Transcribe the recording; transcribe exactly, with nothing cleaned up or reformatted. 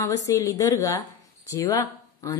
વસેલી દરગાહ જેવા.